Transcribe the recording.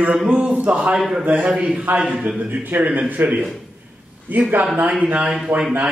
Remove the heavy hydrogen, the deuterium and tritium. You've got 99.9.